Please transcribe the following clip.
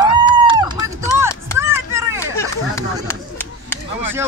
Мы кто? Снайперы! Все.